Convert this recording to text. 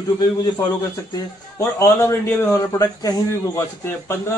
YouTube पे भी मुझे फॉलो कर सकते हैं और ऑल ओवर इंडिया में हमारा प्रोडक्ट कहीं भी मंगवा सकते हैं। 15